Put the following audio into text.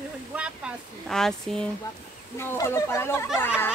Guapas. Ah, sí. No, solo para los guapos.